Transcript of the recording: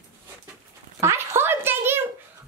I hope they didn't.